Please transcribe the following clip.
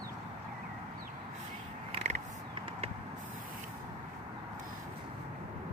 (no speech)